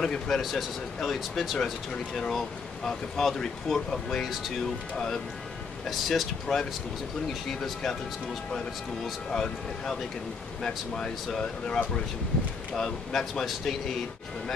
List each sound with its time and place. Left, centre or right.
0.0 s speech: centre
0.4 s speech: centre
4.9 s speech: centre
9.3 s speech: centre